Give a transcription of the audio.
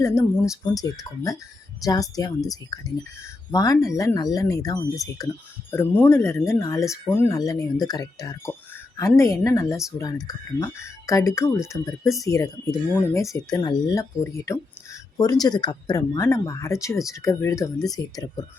2லேருந்து 3 spoon சேர்த்துக்கோங்க. ஜாஸ்தியாக வந்து சேர்க்காதீங்க. வாணலில் நல்லெண்ணெய் தான் வந்து சேர்க்கணும். ஒரு 3லேருந்து 4 ஸ்பூன் நல்லெண்ணெய் வந்து கரெக்டாக இருக்கும். அந்த எண்ணெய் நல்லா சூடானதுக்கப்புறமா கடுகு, உளுத்தம்பருப்பு, சீரகம் இது மூணுமே சேர்த்து நல்லா பொரியட்டும். பொரிஞ்சதுக்கப்புறமா நம்ம அரைச்சி வச்சுருக்க விழுதை வந்து சேர்த்துற போகிறோம்.